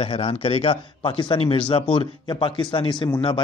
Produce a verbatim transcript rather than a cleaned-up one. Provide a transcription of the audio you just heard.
हैरान करेगा। पाकिस्तानी मिर्ज़ापुर या पाकिस्तानी से मुन्ना।